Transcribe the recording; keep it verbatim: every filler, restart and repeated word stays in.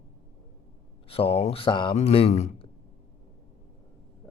สอง สาม หนึ่ง